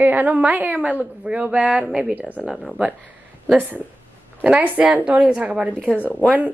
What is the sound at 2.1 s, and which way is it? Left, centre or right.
Speech, right.